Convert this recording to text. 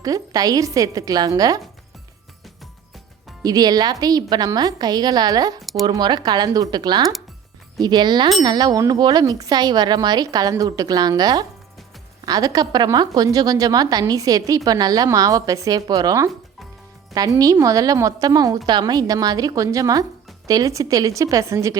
தயிர் சேர்த்துக்கலாங்க. இது எல்லாத்தையும் இப்போ நம்ம கைகளால் ஒரு முறை கலந்து விட்டுக்கலாம். இதெல்லாம் நல்லா ஒன்று போல் மிக்ஸ் ஆகி வர்ற மாதிரி கலந்து விட்டுக்கலாங்க. அதுக்கப்புறமா கொஞ்சம் கொஞ்சமாக தண்ணி சேர்த்து இப்போ நல்லா மாவை பிசைய போகிறோம். தண்ணி முதல்ல மொத்தமாக ஊற்றாமல் இந்த மாதிரி கொஞ்சமாக தெளித்து தெளித்து பிசைஞ்சிக்கலாம்.